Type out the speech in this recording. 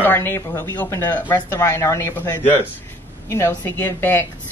Our neighborhood. We opened a restaurant in our neighborhood. Yes. You know, to give back.